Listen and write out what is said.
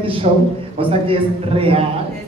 Show, o sea que es real.